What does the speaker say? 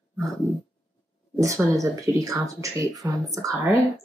This one is a beauty concentrate from Sakari.